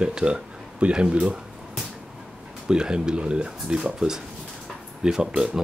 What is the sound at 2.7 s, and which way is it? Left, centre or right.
Speech, centre.